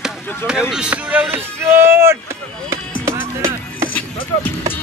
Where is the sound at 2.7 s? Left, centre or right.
Right.